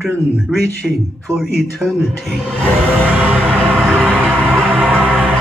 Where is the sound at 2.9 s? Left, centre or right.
Right.